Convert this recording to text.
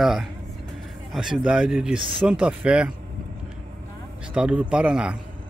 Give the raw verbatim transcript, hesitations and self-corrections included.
A cidade de Santa Fé, estado do Paraná.